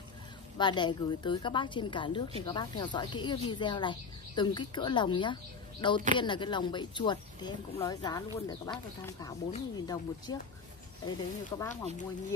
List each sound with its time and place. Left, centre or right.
0.6 s speech: centre